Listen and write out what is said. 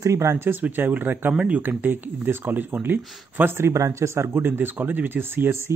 Three branches which I will recommend you can take in this college only. First three branches are good in this college, which is CSE,